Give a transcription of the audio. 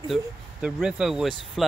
The river was flooded.